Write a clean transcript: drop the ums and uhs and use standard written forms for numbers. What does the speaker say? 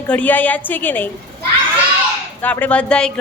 ઘડિયા યાદ છે કે નહીં? તો આપણે બધા એક.